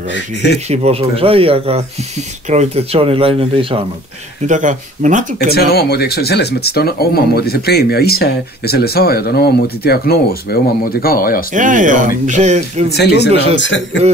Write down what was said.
Aga Higgsi boson sai, aga gravitatsioonilained ei saanud. Nüüd aga ma natuke. Et see on omamoodi, eks ole, selles mõttes, et on omamoodi see preemia ise ja selle saajad on omamoodi diagnoos või omamoodi ka ajastu. Ja see tundus, et.